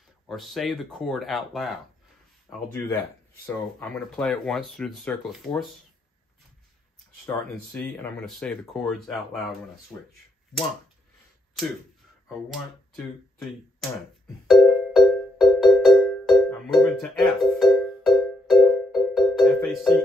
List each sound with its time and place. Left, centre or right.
0.3 s speech: centre
7.2 s speech: centre
12.9 s speech: centre
14.5 s music: centre